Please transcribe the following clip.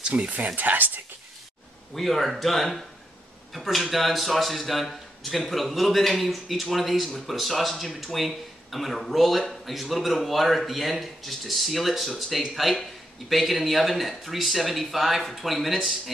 It's going to be fantastic. We are done. Peppers are done, sausage is done. I'm just going to put a little bit in each one of these. I'm going to put a sausage in between. I'm going to roll it. I use a little bit of water at the end just to seal it so it stays tight. You bake it in the oven at 375 for 20 minutes.